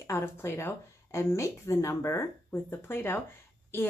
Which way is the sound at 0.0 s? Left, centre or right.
Left.